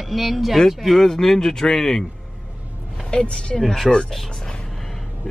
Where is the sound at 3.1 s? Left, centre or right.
Left.